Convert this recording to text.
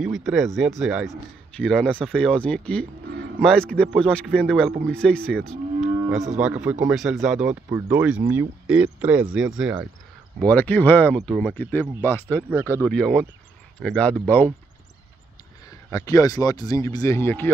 R$ 2.300. Tirando essa feiosinha aqui, mas que depois eu acho que vendeu ela por 1.600. Essas vacas foi comercializada ontem por R$ 2.300. Bora que vamos, turma. Aqui teve bastante mercadoria ontem. É gado bom. Aqui, ó, esse lotezinho de bezerrinho aqui,